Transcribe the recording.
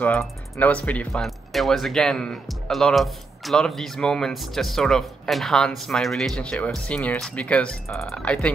Well. And that was pretty fun. It was, again, a lot of these moments just sort of enhanced my relationship with seniors because I think